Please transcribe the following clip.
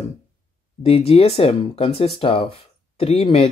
The GSM consists of three major.